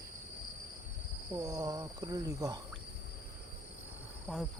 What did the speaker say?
와, 그럴 리가. 아,